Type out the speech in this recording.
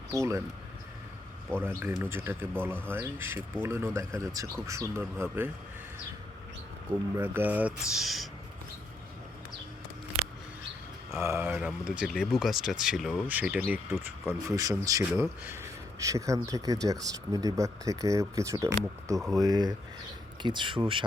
Pollen, পরাগরেণু যেটাকে বলা হয়, সে পোলেনও দেখা যাচ্ছে খুব সুন্দরভাবে। কুমড়া গাছ আর আমাদের যে লেবু গাছটা ছিল সেটা নিয়ে একটু কনফিউশন ছিল। সেখান থেকে জ্যাক্স মিলিবাগ থেকে কিছুটা মুক্ত হয়ে কিছু।